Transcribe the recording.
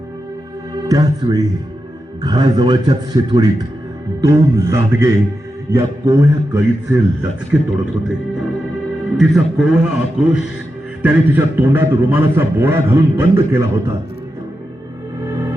त्याच वेळी घराजवळच्याच शेतवडीत दोन लांडगे या कोवळ्या कळीचे लचके तोडत होते. तिचा कोवळा आक्रोश त्याने तिच्या तोंडात रुमालाचा बोळा घालून बंद केला होता.